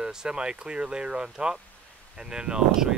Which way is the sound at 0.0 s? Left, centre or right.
Centre.